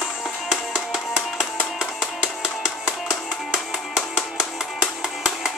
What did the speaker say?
(no speech)